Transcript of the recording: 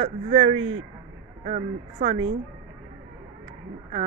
Very funny.